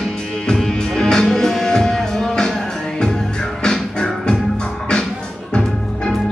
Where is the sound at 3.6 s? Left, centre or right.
Centre.